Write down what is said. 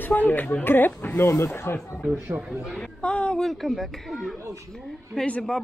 One crepe? No, not crepe. The shop. Ah, we'll come back. Here's a.